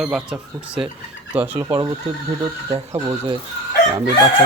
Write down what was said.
বাচ্চা ফুটছে। তো আসলে পরবর্তী ভিডিওতে দেখাবো যে আমি বাচ্চা।